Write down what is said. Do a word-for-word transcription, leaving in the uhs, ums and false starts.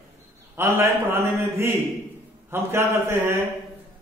Online पढ़ाने में भी हम क्या करते हैं?